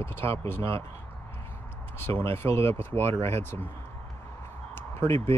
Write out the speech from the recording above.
But the top was not. So when I filled it up with water, I had some pretty